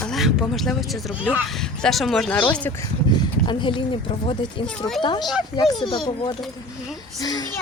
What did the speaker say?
Але по можливості зроблю все, що можна. Ростік Ангеліні проводить інструктаж, як себе поводити.